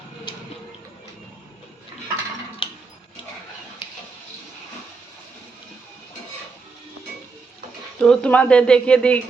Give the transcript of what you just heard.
তো তোমাদের দেখিয়ে দিই।